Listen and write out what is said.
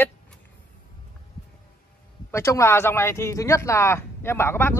Nói chung là dòng này thì thứ nhất là em bảo các bác.